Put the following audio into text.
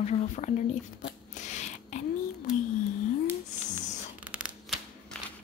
Comfortable for underneath, but anyways.